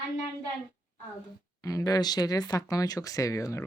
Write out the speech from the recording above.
Annemden aldım. Böyle şeyleri saklamayı çok seviyor Nur.